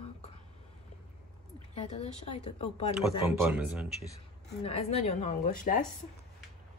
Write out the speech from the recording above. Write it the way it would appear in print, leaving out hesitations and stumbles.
Látod a sajtot? Ó, parmezán Ott van parmezán cheese. Na, ez nagyon hangos lesz.